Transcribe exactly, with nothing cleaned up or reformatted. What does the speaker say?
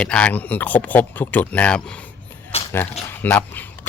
เม็ดอาร์คครบครบทุกจุดนะครับ นะนับ